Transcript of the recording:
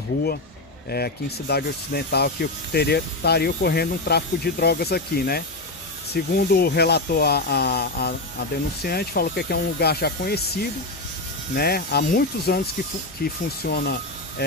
Rua, aqui em Cidade Ocidental, que estaria ocorrendo um tráfico de drogas aqui, né? Segundo relatou a denunciante, falou que aqui é um lugar já conhecido, né? Há muitos anos que funciona.